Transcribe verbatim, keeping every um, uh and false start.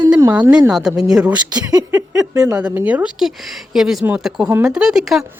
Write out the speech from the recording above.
Нема, не треба мені рожки. Не треба мені рожки. Я візьму такого медведика.